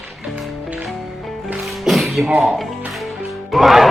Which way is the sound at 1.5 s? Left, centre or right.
Centre.